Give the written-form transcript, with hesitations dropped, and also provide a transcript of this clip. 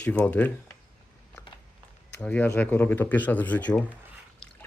Wody. Ale ja, że jako robię to pierwszy raz w życiu.